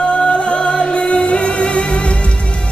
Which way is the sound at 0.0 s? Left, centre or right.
Left.